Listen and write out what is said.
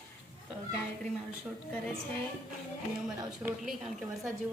તો ગાયત્રી મારું શૂટ કરે છે અને હું બનાવું છું રોટલી, કારણ કે વરસાદ જેવું.